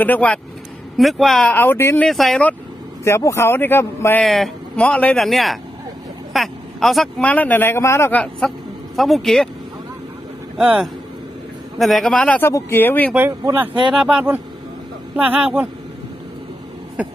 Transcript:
นึกว่าเอาดินนี่ใส่รถเสือภูเขานี่ก็แหมเหมาะเลยนะเนี่ย เอาสักมาแล้วไหนๆก็มาแล้วก็สักบุกี้ เออ ไหนๆก็มาแล้วสักบุกี้วิ่งไปพุ่นนะเทหน้าบ้านพุ่น หน้าห้างพุ่น